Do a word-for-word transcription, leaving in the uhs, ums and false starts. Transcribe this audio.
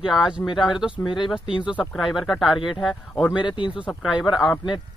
कि आज मेरा मेरे दोस्त मेरे बस तीन सौ सब्सक्राइबर का टारगेट है और मेरे तीन सौ सब्सक्राइबर आपने।